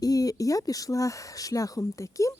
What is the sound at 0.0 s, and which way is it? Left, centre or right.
Speech, left.